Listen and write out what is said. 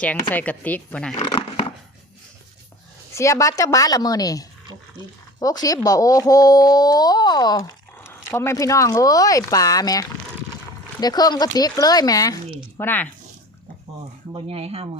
ข็งใส่กระติกพุ่นน่ะ เสียบัตรจักบาทละมื้อนี่ 60 บ่ โอ้โห พ่อแม่พี่น้องเอ้ย ปลาแหม ได้เครื่องกระติกเลยแหม พุ่นน่ะ โอ้ บ่ใหญ่ห้า